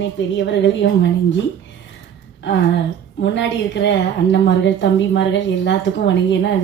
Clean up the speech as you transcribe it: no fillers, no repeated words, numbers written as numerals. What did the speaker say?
பெரியவர்களையும் வணங்கி, முன்னாடி இருக்கிற அண்ணன்மார்கள் தம்பிமார்கள் எல்லாத்துக்கும் வணங்கி, ஏன்னா.